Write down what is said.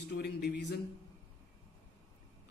Restoring division.